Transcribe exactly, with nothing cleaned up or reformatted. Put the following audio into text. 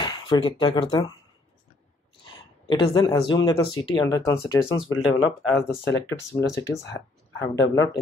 फिर क्या करते हैं, It is then assumed that the city under consideration will develop as the selected similar cities have developed.